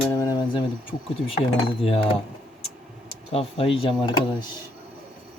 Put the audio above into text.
Menemene benzemedim. Çok kötü bir şeye benzedi ya. Kafayı yiyeceğim arkadaş.